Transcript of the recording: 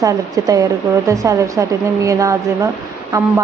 सॅलडची तयारी करू. तर सॅलडसाठी ना मी ना आज ना आंबा.